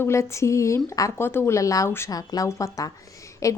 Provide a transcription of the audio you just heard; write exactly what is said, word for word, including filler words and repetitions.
কতগুলা ছিম আর কতগুলা লাউ শাক, লাউ পাতা।